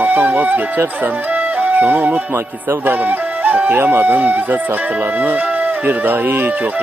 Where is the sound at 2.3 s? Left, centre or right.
Right.